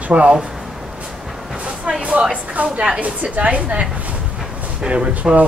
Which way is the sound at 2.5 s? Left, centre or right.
Right.